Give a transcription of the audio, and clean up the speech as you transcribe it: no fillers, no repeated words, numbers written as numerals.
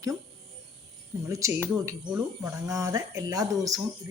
നിങ്ങൾ ചെയ്തു നോക്കിക്കോളൂ, മുടങ്ങാതെ എല്ലാ ദിവസവും ഇത്.